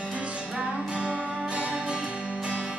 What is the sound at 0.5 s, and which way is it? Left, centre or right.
Music, right.